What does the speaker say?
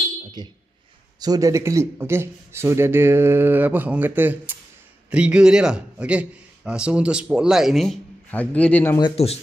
Okey. So dia ada klip, okey. So dia ada apa orang kata trigger dia lah, okey. So untuk spotlight ni harga dia 600.